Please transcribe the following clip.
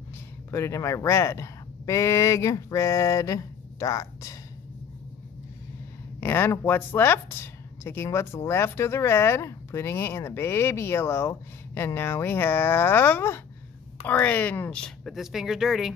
Put it in my red. Big red dot. And what's left? Taking what's left of the red, putting it in the baby yellow. And now we have orange. But this finger's dirty.